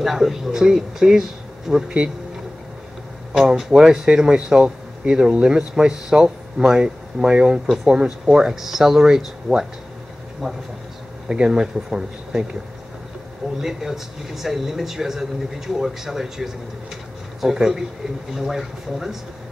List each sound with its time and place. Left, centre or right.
0.0 s speech: centre
3.3 s speech: centre
7.6 s speech: centre
13.6 s speech: centre